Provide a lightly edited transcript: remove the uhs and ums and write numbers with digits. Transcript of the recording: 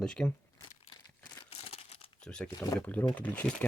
Це всякі там для поліровки, для чистки.